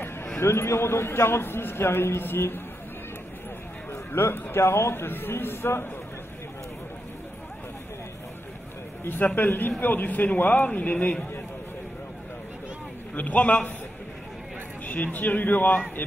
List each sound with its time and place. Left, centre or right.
0.4 s a man's voice: left
3.9 s a man's voice: left
9.0 s a man's voice: left
13.1 s a man's voice: left
15.1 s a man's voice: left